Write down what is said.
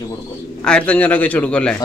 1500 രൂപ വെച്ച് കൊടുക്കും അല്ലേ?